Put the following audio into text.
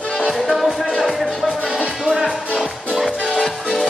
Esta muchacha tiene fuego en la cintura.